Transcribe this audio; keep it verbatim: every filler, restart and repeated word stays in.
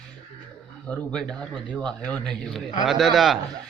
હરુભાઈ ડારો દેવા આવ્યો નહીં ભાઈ. હા દાદા.